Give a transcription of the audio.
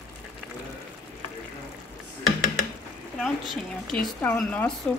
Prontinho, aqui está o nosso